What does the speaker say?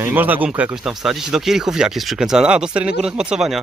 I można gumkę jakoś tam wsadzić. Do kielichów jak jest przykręcana? A, do seryjnych górnych mocowania.